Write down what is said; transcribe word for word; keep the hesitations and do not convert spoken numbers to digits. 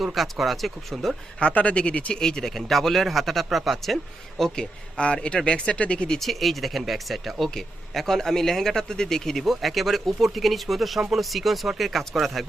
কাজ করা আছে, খুব সুন্দর। হাতাটা দেখিয়ে দিচ্ছি, এই যে দেখেন ডাবল লেয়ার হাতাটা আপনারা পাচ্ছেন। ওকে, আর এটার ব্যাক সাইডটা দেখিয়ে দিচ্ছি, এই যে দেখেন ব্যাক সাইডটা। ওকে, এখন আমি লেহেঙ্গাটা আপনাদের দেখিয়ে দিব। একেবারে উপর থেকে নিচ পর্যন্ত সম্পূর্ণ সিকোয়েন্স ওয়ার্কের কাজ করা থাকবে।